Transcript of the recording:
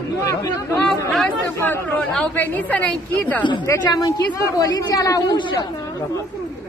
Nu au fost în control, au venit să ne închidă. Deci am închis cu poliția la ușă.